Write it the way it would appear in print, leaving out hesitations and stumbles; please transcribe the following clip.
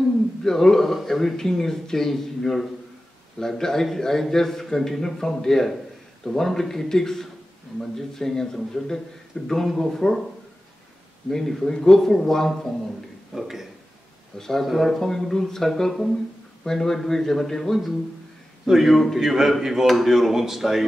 Everything is changed in your life. I just continued from there. The one of the critics, Manjit Singh and some said that you don't go for many forms, you go for one form only. Okay. A circular form, you do circular form. Whenever you do a geometric form, you do. So you have evolved your own style.